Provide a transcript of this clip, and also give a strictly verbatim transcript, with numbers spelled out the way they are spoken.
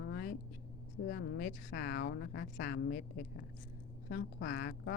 อยเชื่อมเม็ดขาวนะคะสามเม็ดเลยค่ะ ข้างขวาก็